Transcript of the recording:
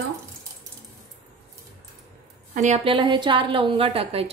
आणि आपल्याला हे 4 लवंगा टाकायच्या.